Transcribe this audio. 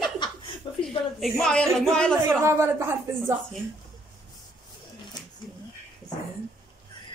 مفيش بلد. اجمعوا يلا، اجمعوا يلا بسرعة. يا جماعة بلد بحرف الظا. 50 50 90.